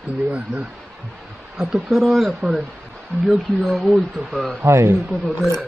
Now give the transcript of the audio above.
庭やね。後からやっぱり病気が多いとかいうことで、